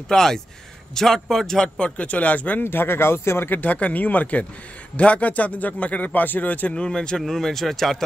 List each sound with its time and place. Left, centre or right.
0.1 s speech: centre
2.0 s a man's voice: left
2.6 s speech: left
3.5 s a man's voice: left
6.7 s speech: left; by 8.0 s centre